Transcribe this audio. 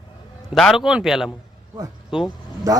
दारू कोण प्याला मग? तू?